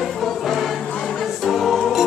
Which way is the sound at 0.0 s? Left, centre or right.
Centre.